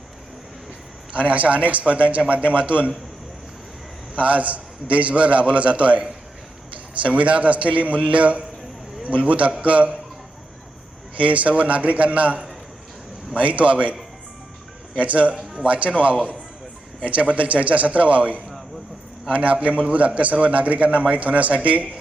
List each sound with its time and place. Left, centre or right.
1.1 s a man's voice: right
4.1 s a man's voice: right
7.0 s a man's voice: right
11.2 s a man's voice: right
14.9 s a man's voice: right